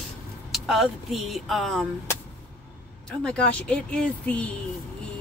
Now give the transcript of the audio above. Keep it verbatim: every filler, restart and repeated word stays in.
Of the, um, oh my gosh, it is the